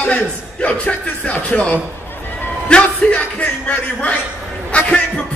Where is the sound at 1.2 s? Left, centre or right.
Left.